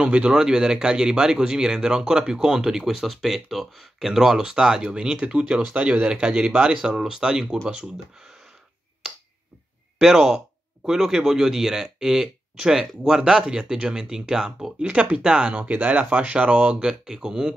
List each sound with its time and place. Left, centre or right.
0.0 s speech: right
9.9 s speech: centre
14.8 s speech: right
15.5 s speech: right; by 17.6 s centre